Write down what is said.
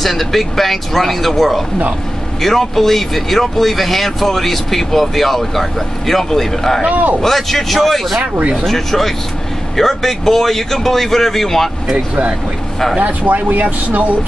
And the big banks running the world. No. You don't believe it. You don't believe a handful of these people of the oligarchy. You don't believe it. All right. No. Well, that's your choice. Not for that reason. That's your choice. You're a big boy. You can believe whatever you want. Exactly. All right. That's why we have Snopes.